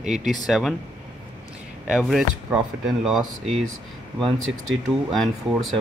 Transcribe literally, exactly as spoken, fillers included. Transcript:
eighty-seven. Average profit and loss is one sixty-two and four.